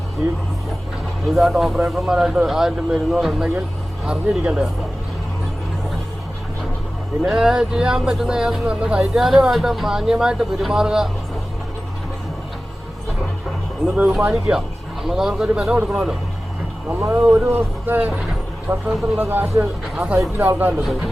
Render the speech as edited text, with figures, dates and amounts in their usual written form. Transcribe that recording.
ഈ പുതുതായിട്ട് ഓപ്പറേറ്റർമാരായിട്ട് ആരെങ്കിലും വരുന്നവരുണ്ടെങ്കിൽ അറിഞ്ഞിരിക്കേണ്ടതാണ്. പിന്നെ ചെയ്യാൻ പറ്റുന്ന ഏതെന്ന് പറഞ്ഞാൽ സൈറ്റുകാരുമായിട്ട് മാന്യമായിട്ട് പെരുമാറുക, ഒന്ന് ബഹുമാനിക്കുക. നമുക്കവർക്കൊരു വില കൊടുക്കണമല്ലോ. നമ്മൾ ഒരു ദിവസത്തെ ഭക്ഷണത്തിനുള്ള കാശ് ആ സൈറ്റിലെ ആൾക്കാരുണ്ട്.